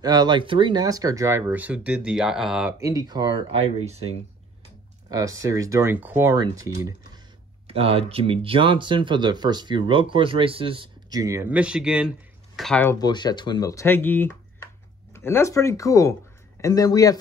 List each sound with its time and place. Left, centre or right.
0.0 s speech: centre
5.1 s speech: centre